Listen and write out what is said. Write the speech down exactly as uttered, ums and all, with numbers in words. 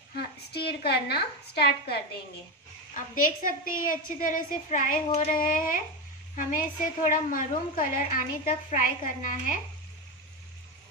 हाँ, स्टीर करना स्टार्ट कर देंगे। आप देख सकते हैं ये अच्छी तरह से फ्राई हो रहे हैं। हमें इसे थोड़ा मरूम कलर आने तक फ्राई करना है।